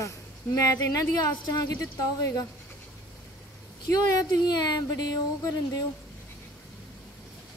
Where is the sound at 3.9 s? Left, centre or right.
Left.